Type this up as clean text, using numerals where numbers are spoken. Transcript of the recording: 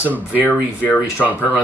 Some very, very strong print runs.